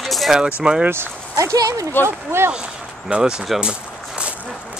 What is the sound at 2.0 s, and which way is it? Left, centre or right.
Speech, right.